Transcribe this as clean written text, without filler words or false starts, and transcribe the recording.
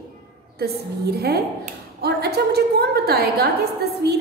तस्वीर है। और अच्छा, मुझे कौन बताएगा कि इस तस्वीर